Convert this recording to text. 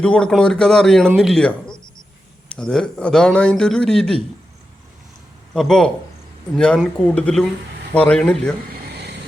കൊടുക്കണവർക്ക് അത് അറിയണമെന്നില്ല. അതാണ് അതിന്റെ ഒരു രീതി. അപ്പോൾ ഞാൻ കൂടുതലും പറയണില്ല.